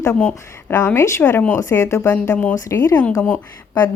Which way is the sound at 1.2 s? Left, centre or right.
Left.